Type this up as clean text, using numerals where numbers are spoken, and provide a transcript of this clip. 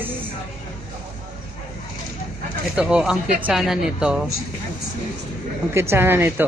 Ito oh, ang cute sana nito. Ang cute sana nito.